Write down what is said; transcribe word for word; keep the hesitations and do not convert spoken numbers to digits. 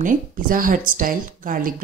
Pizza Hut style garlic.